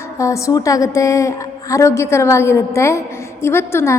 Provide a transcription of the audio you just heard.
Suit ಆಗುತ್ತೆ, ಆರೋಗ್ಯಕರವಾಗಿರುತ್ತೆ. ಇವತ್ತು ನಾನು.